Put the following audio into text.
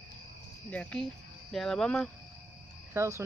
De aquí, de Alabama, Estados Unidos.